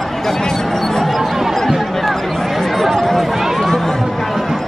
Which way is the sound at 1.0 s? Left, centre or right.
Centre.